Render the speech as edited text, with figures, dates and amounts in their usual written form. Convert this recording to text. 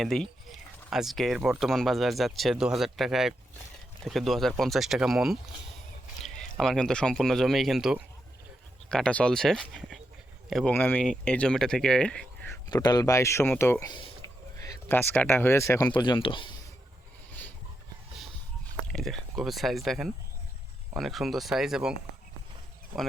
দিই। আজকের বর্তমান বাজার যাচ্ছে 2000 টাকা থেকে 2050 টাকা মন। আমার কিন্তু সম্পূর্ণ জমিই কিন্তু কাটা চলছে এবং আমি এই জমিটা থেকে টোটাল 2200 মতো গাছ কাটা হয়েছে এখন পর্যন্ত। এই যে কপির সাইজ দেখেন, অনেক সুন্দর সাইজ এবং অনেক।